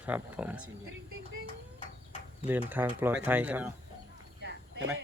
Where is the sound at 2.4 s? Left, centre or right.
Centre.